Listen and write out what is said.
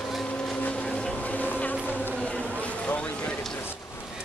Oh, we gotta get this.